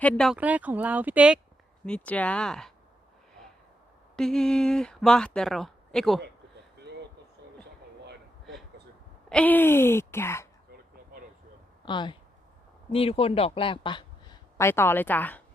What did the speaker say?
เห็ดดอกแรกของเราพี่ติ๊ก นี่จ้า ดี Vahtero. Eiku. Joo, tuossa oli samanlainen. Potkasin. Eikä. Se oli kyllä madon syömä. ไอ้นี่ทุกคนดอกแรกปะไปต่อเลยจ้ะ